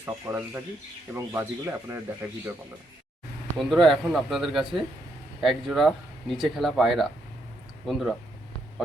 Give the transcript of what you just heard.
শখ করাতে থাকি এবং বাজিগুলো আপনাদের দেখাই ভিডিওর মাধ্যমে। বন্ধুরা, এখন আপনাদের কাছে এক জোড়া নিচে খেলা পায়রা। বন্ধুরা।